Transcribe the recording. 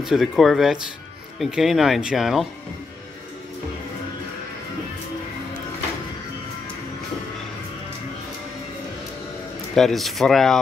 To the Corvettes and K9 channel. That is Frau